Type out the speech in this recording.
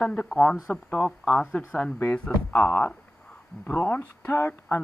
Concept of acids and bases are Bronsted and